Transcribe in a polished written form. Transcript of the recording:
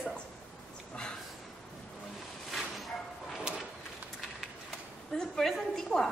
Pero es antigua.